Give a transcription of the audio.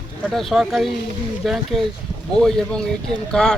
একটা সরকারি ব্যাংকের বই এবং ATM card.